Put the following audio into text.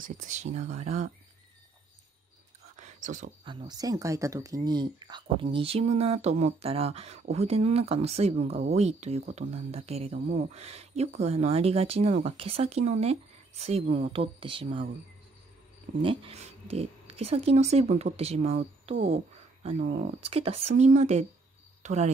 節しながら、そうそう、線描いた時に、あ、これにじむなと思ったら、お筆の中の水分が多いということなんだけれども、よくありがちなのが毛先のね、水分を取ってしまう。ね。で、毛先の水分取ってしまうと、つけた墨まで取られ